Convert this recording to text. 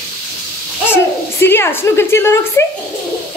سيليا شنو قلتي لروكسي؟